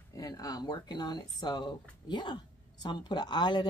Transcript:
And I'm working on it. So yeah. So I'm gonna put an eyelet.